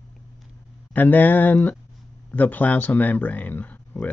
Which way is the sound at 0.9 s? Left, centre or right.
Left.